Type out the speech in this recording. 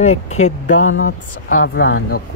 Che donuts avranno.